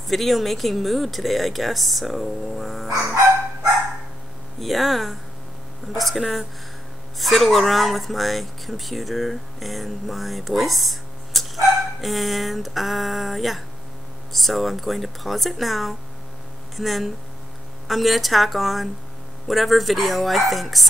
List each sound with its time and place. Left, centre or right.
0.1 s speech: centre
4.6 s speech: centre